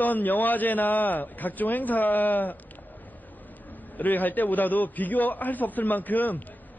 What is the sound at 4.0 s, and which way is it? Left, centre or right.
A man's voice, left.